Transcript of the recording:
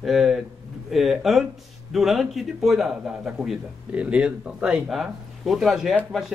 Antes, durante e depois da corrida. Beleza, então tá aí. Tá? O trajeto vai ser